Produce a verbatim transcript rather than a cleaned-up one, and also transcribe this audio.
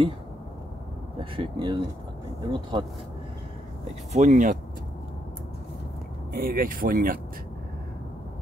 Tessék nézni, egy rothadt, egy fonnyadt, még egy fonnyadt.